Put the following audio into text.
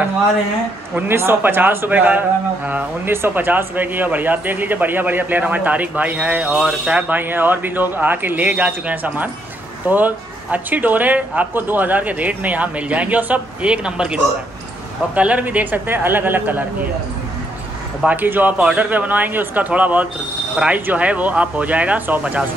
बनवा रहे हैं। 1950 रुपये का, हाँ 1950 रुपये की है। बढ़िया, आप देख लीजिए, बढ़िया बढ़िया प्लेयर हमारे तारिक भाई हैं और सैफ भाई हैं और भी लोग आके ले जा चुके हैं सामान। तो अच्छी डोरें आपको 2000 के रेट में यहाँ मिल जाएंगी और सब एक नंबर की डोर है। और कलर भी देख सकते हैं, अलग अलग कलर की है। तो बाकी जो आप ऑर्डर पे बनवाएंगे उसका थोड़ा बहुत प्राइस जो है वो आप हो जाएगा 150।